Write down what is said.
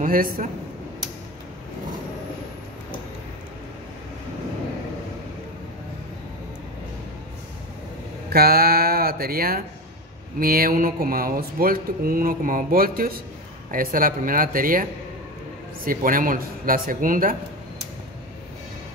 Esta. Cada batería mide 1,2 voltios. Ahí está la primera batería. Si ponemos la segunda,